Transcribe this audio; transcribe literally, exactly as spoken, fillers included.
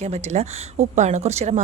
പറ്റില്ല, ഉപ്പാണ്. കുറച്ച് നേരം.